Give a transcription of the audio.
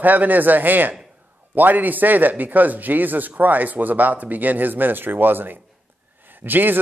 Heaven is at hand. Why did he say that? Because Jesus Christ was about to begin his ministry, wasn't he? Jesus